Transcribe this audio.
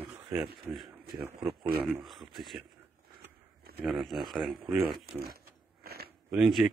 Qirqyapti, qurib qo'yganini qirqib tashyapti. Огород lar qarang, quriyotibdi. Birinchi.